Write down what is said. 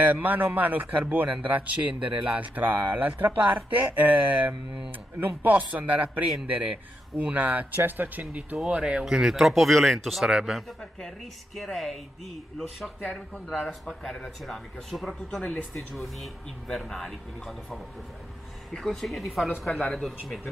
Mano a mano il carbone andrà a accendere l'altra parte. Non posso andare a prendere un cesto accenditore. Quindi troppo violento sarebbe. Violento, perché rischierei di lo shock termico andare a spaccare la ceramica, soprattutto nelle stagioni invernali, quindi quando fa molto freddo. Il consiglio è di farlo scaldare dolcemente.